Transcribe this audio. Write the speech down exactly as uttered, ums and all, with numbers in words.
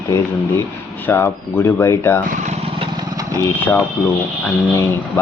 Stage ఉంది. Shop గుడి బయట ఈ షాపులు అన్ని.